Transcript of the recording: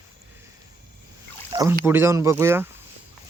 आपण पुढे जाऊन बघूया.